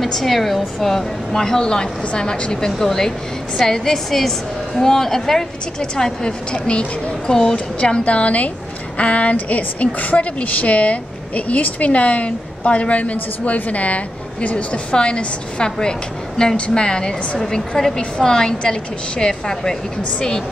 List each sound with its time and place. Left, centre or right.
0.0 s a woman's voice: centre; by 2.5 s left
2.8 s a woman's voice: centre